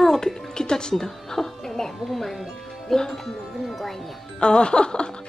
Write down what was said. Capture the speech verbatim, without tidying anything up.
어, 기타 친다. 안 돼, 먹으면 안 돼. 내 만큼 먹는 거 아니야. 어.